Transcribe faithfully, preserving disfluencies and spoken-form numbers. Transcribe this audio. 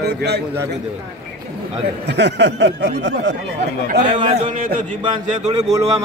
ભેટમાં જ આપી દેવાય. વાંધો નહીં, તો જીબાન છે થોડી બોલવા.